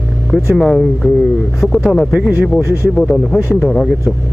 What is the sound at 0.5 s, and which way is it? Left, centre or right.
Speech, centre.